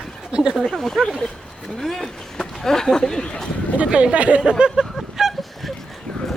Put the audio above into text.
มันจะเร็วมากเลย มันจะตื่นเต้น。